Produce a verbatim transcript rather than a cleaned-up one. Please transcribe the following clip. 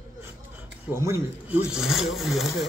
그럼 어머님이 요리 좀 하세요? 요리 하세요?